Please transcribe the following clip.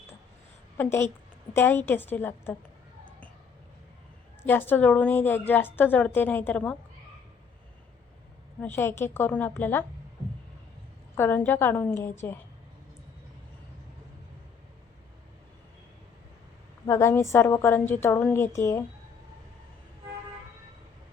पण त्याही टेस्टी लागतात. जास्त जळू नाही द्या, जास्त जळते नाही तर मग अशा एक एक करून आपल्याला करंज्या काढून घ्यायचे. बघा, मी सर्व करंजी तळून घेते.